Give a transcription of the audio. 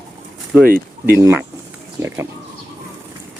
ด้วยดินหมักนะครับ